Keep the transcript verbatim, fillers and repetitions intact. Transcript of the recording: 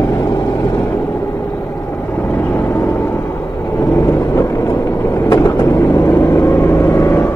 (no speech)